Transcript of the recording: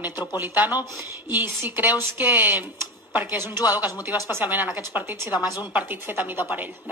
Metropolitano, i si creus que, perquè és un jugador que es motiva especialment en aquests partits, si demà és un partit fet a mida per ell.